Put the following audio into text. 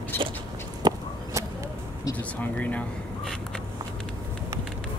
I'm just hungry now.